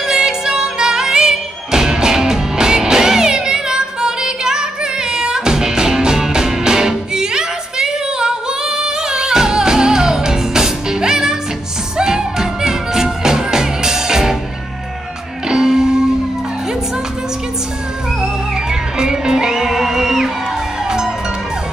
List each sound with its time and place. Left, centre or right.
0.0 s music: centre
15.4 s music: centre
18.2 s music: centre